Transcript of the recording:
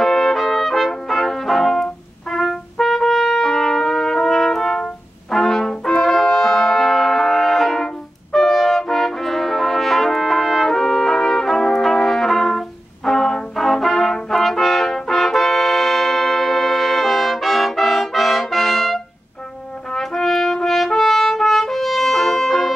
(no speech)